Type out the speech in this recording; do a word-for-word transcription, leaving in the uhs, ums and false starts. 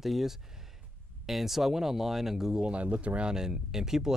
They use. And so I went online on Google and I looked around, and, and people